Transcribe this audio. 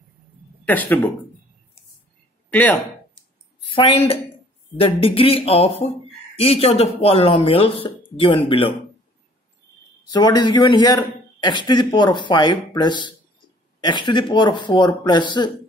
textbook. Clear? Find the degree of each of the polynomials given below. So what is given here? X to the power of 5 plus x to the power of 4 plus